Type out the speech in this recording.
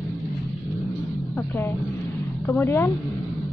Oke. Kemudian.